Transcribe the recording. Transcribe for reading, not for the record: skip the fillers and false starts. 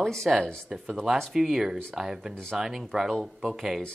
Holly says that for the last few years I have been designing bridal bouquets.